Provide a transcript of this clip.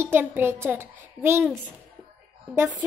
Temperature. Wings. The